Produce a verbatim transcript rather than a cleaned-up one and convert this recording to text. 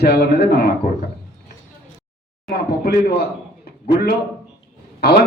చేయాలనేది నా నా కోరిక. మన పప్పులీలు గుళ్ళో అలంకరణ.